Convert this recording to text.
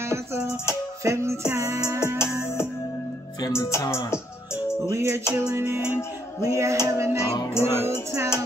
So family time. Family time. We are chilling and we are having a good time.